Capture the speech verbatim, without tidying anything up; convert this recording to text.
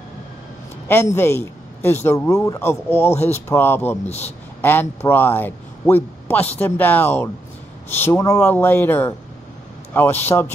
Envy is the root of all his problems, and pride. We bust him down. Sooner or later, our subjects.